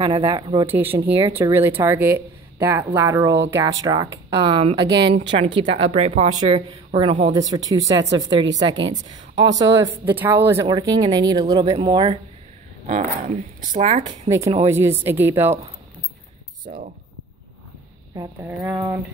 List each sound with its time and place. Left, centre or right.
0.0 s a woman's voice: centre
0.7 s a woman's voice: centre
8.1 s speech: right
10.0 s a woman's voice: centre
12.8 s a woman's voice: right
14.3 s a woman's voice: centre
18.1 s a woman's voice: centre